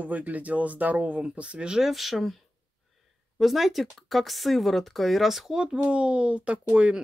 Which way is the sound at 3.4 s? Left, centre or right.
Centre.